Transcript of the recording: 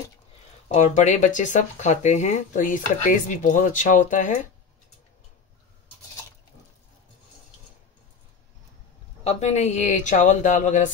और बड़े बच्चे सब खाते हैं, तो ये इसका टेस्ट भी बहुत अच्छा होता है। अब मैंने ये चावल दाल वगैरह।